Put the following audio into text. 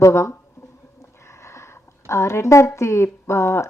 அனுபவம். ரெண்டாயிரத்தி